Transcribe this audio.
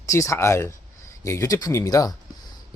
T4R, 예, 이 제품입니다.